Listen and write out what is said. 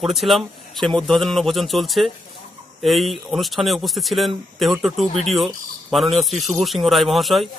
করেছিলাম, সেই মধ্যাহ্ন ভোজন চলছে। এই অনুষ্ঠানে উপস্থিত ছিলেন তেহট্ট 2 বিডিও মাননীয় শ্রী শুভ সিংহ রায় মহাশয়।